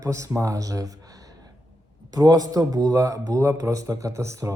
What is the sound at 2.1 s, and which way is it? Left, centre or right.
Speech, right.